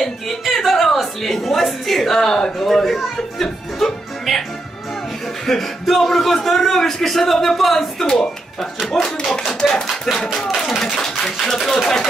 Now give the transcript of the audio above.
І дорослі. Гості? Так, ой. Доброго здоров'ячка, шановне панство! Так чого ж ви мовчите? Що то таке?